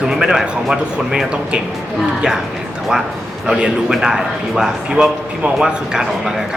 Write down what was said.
คือมันไม่ได้หมายความว่าทุกคนไม่ต้องเก่งทุกอย่างไงแต่ว่าเราเรียนรู้กันได้แหละพี่มองว่าคือการออกกำลังกาย